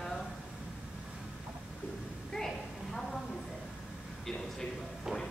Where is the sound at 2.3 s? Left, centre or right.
Centre.